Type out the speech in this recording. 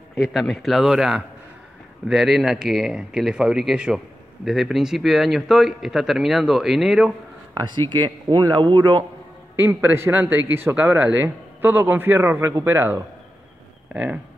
Esta mezcladora de arena que le fabriqué yo. Desde principio de año estoy, está terminando enero, así que un laburo impresionante que hizo Cabral, ¿eh? Todo con fierro recuperado, ¿eh?